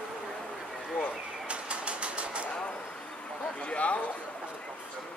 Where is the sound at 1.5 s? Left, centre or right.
Right.